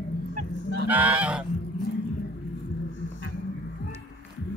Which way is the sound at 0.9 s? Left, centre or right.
Centre.